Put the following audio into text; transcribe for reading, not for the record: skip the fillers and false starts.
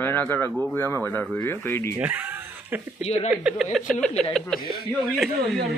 એના કરતા ગોપી અમે વધારે જોઈએ કહી દઈએ. You are right, bro. Absolutely right, bro. You are.